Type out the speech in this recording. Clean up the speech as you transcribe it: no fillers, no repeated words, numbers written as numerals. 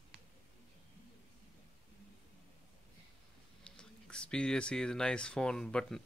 Xperia C is a nice phone, but